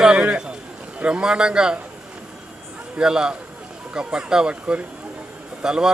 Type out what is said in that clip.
బ్రహ్మాండంగా ఇలా ఒక పట్టా పట్టుకొని తలవారు.